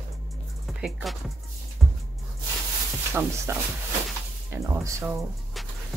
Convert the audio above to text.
Pick up some stuff and also.